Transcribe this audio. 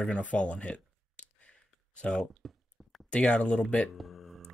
They're going to fall and hit. So dig out a little bit.